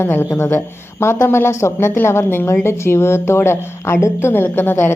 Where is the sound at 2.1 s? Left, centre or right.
Left.